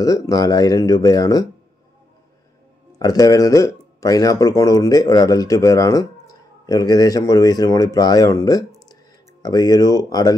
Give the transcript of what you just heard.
4000 രൂപയാണ്. അടുത്ത വരുന്നത് പൈനാപ്പിൾ കോണൂറിന്റെ ഒരു അഡൽട്ട് പെയറാണ്. ഇവർക്ക് ഏകദേശം ഒരു വയസ്സിന് മുകളിൽ പ്രായമുണ്ട്. അപ്പോൾ ഈ ഒരു അഡൽട്ട്